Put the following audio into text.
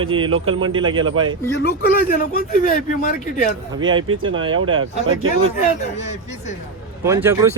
म्हणजे लोकल मंडीला गेलं पाहिजे. हे लोकलच आहे ना, कोणतं VIP market आहे आता? VIPच ना एवढ्या. आता गेलं ते आता. पंचकृषी.